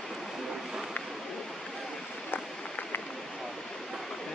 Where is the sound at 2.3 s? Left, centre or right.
Left.